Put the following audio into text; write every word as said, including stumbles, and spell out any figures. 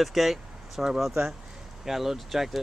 Lift gate. Sorry about that. Got a little distracted.